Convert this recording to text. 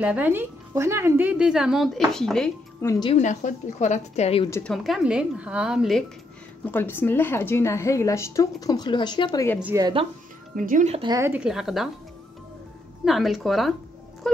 La vanille، وهنا عندي des amandes effilées. ونجي وناخذ الكرات تاعي وجدتهم كاملين هامليك. نقول بسم الله، عجينه هايلة. شتو قلت لكم خلوها شوية طرية بزيادة. ونجي ونحط هذيك العقدة، نعمل كره.